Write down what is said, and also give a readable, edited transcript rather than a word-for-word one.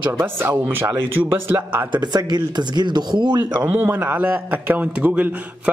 بس أو مش على يوتيوب بس، لا انت بتسجل تسجيل دخول عموما على account جوجل.